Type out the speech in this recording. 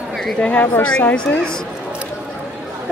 Do they have our sizes?